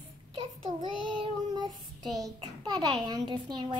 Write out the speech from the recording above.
Just a little mistake, but I understand why.